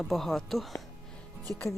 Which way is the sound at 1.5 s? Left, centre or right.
Left.